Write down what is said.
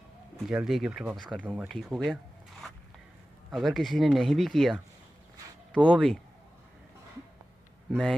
जल्दी गिफ्ट वापस कर दूंगा। ठीक हो गया। अगर किसी ने नहीं भी किया तो भी मैं।